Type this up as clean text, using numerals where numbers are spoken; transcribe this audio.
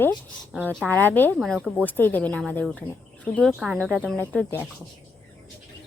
তাড়াবে, মানে ওকে বসতেই দেবে না আমাদের উঠোনে। শুধু ওর কাণ্ডটা তোমরা একটু দেখো।